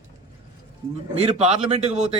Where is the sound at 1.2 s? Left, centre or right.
Right.